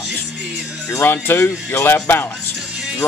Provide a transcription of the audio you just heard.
If you run two, you'll have balance. If you